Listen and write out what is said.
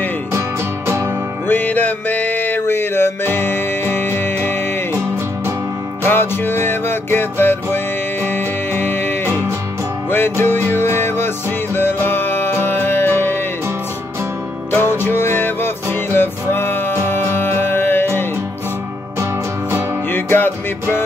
Rita Mae, Rita Mae, how'd you ever get that way? When do you ever see the light? Don't you ever feel afraid? You got me burning.